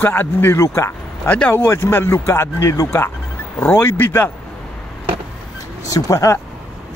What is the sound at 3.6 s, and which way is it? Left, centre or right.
Speech, left.